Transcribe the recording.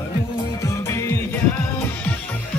Тобі я.